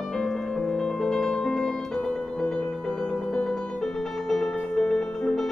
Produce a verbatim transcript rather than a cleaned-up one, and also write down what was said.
(no speech)